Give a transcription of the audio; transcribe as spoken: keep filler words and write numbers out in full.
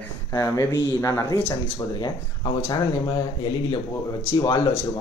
Maybe நான் நிறைய channels பார்த்துருக்கேன். அவங்க சேனல் நேமை எல்இடியில் போ வச்சு வாலில் வச்சுருப்பாங்க.